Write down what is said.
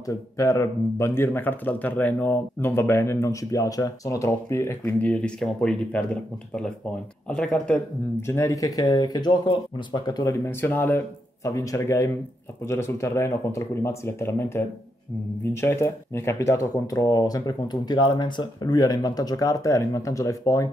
Per bandire una carta dal terreno non va bene, non ci piace, sono troppi e quindi rischiamo poi di perdere appunto per life point. Altre carte generiche che gioco, una spaccatura dimensionale, fa vincere game, appoggiare sul terreno contro alcuni mazzi letteralmente vincete. Mi è capitato sempre contro un Tearlaments, lui era in vantaggio carte, era in vantaggio life point.